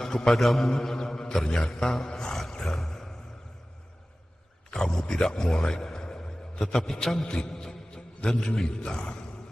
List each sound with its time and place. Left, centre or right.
0.0 s a sound: centre
0.3 s a man's voice: centre
0.7 s mantra: centre
2.0 s dog: left
2.6 s mantra: centre
4.8 s speech: centre
6.6 s mantra: centre
7.2 s music: centre
8.2 s speech: left